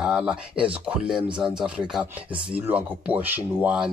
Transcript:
Ezikhulile eMzantsi Afrika zilwa ngoposition 1.